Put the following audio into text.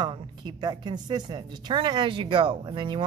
Keep that consistent. Just turn it as you go, and then you won't.